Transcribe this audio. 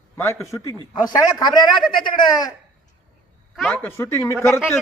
मायक शूटिंग. अहो, सगळ्या खबऱ्या राहतात त्याच्याकडे. मायक शूटिंग मी खरंच.